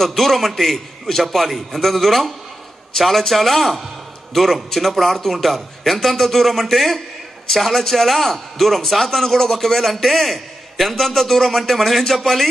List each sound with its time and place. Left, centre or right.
0.0 s speech: centre
0.7 s a man's voice: centre
1.2 s a man's voice: centre
3.6 s speech: centre
4.3 s a man's voice: centre